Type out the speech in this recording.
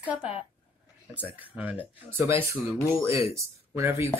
Cup at? That's a kinda. So basically, the rule is whenever you